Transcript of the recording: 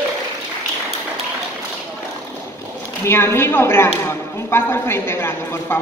Mi amigo Brandon, un paso al frente, Brandon, por favor.